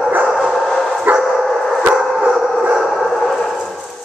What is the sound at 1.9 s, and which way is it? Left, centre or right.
Dog, centre.